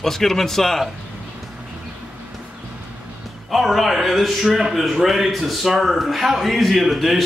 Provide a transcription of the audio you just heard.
Let's get them inside. All right, man, this shrimp is ready to serve. And how easy of a dish